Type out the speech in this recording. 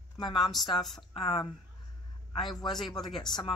My mom's stuff, I was able to get some of